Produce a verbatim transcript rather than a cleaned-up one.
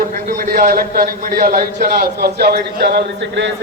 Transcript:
Print media, electronic media, live channel, Varsha Y T channel, Rishi.